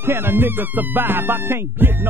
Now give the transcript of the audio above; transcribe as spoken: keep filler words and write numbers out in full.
Can a nigga survive? I can't get no.